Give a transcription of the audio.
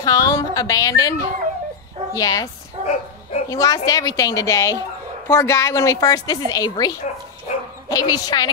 Home abandoned. Yes. He lost everything today. Poor guy, when we first, this is Avery. Avery's trying to